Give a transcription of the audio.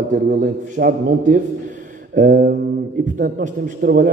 Ter o elenco fechado, não teve, e portanto nós temos que trabalhar.